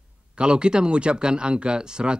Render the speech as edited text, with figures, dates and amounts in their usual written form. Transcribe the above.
Kalau kita mengucapkan angka 100.